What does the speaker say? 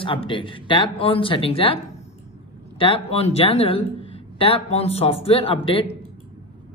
Update. Tap on Settings app, tap on General, tap on Software Update.